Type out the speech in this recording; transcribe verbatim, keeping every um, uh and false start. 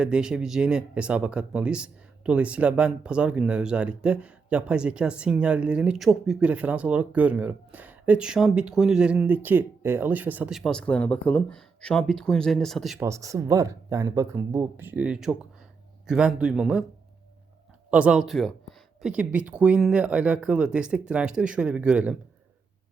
Değişebileceğini hesaba katmalıyız. Dolayısıyla ben pazar günleri özellikle yapay zeka sinyallerini çok büyük bir referans olarak görmüyorum. Evet, şu an Bitcoin üzerindeki e, alış ve satış baskılarına bakalım. Şu an Bitcoin üzerinde satış baskısı var. Yani bakın bu e, çok güven duymamı azaltıyor. Peki Bitcoin ile alakalı destek dirençleri şöyle bir görelim.